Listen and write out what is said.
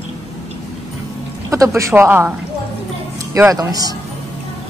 不得不说啊，有点东西。